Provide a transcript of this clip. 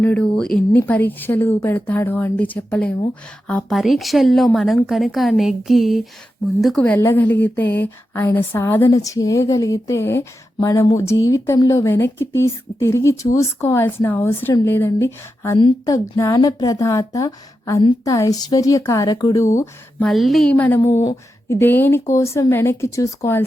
ఎన్ని పరీక్షలు పెడతాడో అండి చెప్పలేము. ఆ పరీక్షల్లో మనం కనుక నెగ్గి ముందుకు వెళ్ళగలిగితే, ఆయన సాధన చేయగలిగితే మనము జీవితంలో వెనక్కి తిరిగి చూసుకోవాల్సిన అవసరం లేదండి. అంత జ్ఞానప్రదాత, అంత ఐశ్వర్యకారకుడు. మళ్ళీ మనము దేనికోసం వెనక్కి చూసుకోవాల్సిన